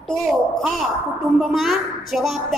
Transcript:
તો ખ, કુટુંબમાં જવાબદાર.